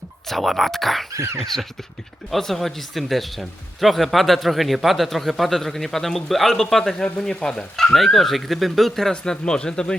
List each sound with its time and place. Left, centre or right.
0.3 s a man's voice: centre
1.1 s speech: right
1.4 s a man's voice: centre
7.9 s a man's voice: centre